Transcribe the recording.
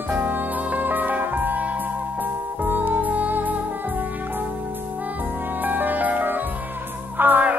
I